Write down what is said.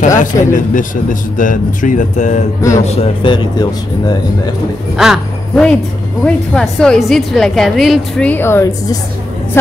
Efteling, this is the tree that tells fairy tales in the Efteling. Ah, wait, wait first. So is it like a real tree or it's just